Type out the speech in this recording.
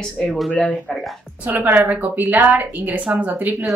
Volver a descargar. Solo para recopilar, ingresamos a